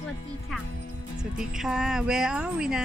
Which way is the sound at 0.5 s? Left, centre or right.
Centre.